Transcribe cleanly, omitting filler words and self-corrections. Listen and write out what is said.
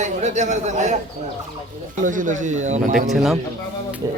আমরা দেখছিলাম।